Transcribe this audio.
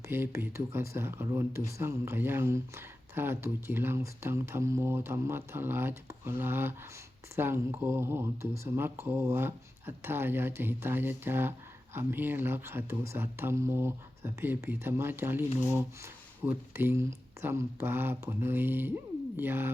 Sabbepi dukkhassa karontu saṅkhayaṃ. Ṭhātu ciraṃ sataṃ dhammo, dhammaddharā ca puggalā, saṅgho hotu samaggo va, atthāya ca hitāya ca. Amhe rakkhatu saddhammo, sabbepi dhammacārino, vuḍḍhiṃ sampāpuṇeyyāma,